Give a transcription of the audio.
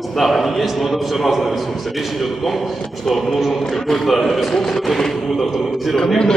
Да, они есть, но это все разные ресурсы. Речь идет о том, что нужен какой-то ресурс, который будет автоматизировать некоторые.